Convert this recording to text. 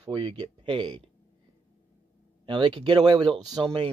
Before you get paid. Now, they could get away with it so many